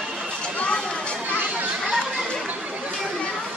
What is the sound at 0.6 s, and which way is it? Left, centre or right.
Chatter, left.